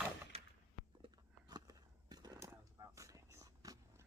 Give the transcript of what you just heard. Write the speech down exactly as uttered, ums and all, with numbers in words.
That was about six.